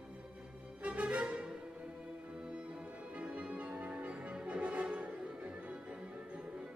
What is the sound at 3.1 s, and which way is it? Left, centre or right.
Music, right.